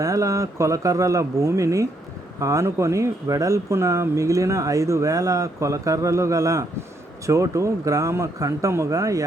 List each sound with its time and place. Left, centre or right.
0.0 s speech: right